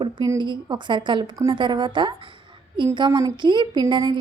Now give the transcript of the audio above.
ఇప్పుడు పిండి ఒకసారి కలుపుకున్న తర్వాత ఇంకా మనకి పిండి అనేది.